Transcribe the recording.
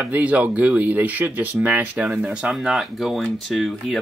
These all gooey. They should just mash down in there, so I'm not going to heat up.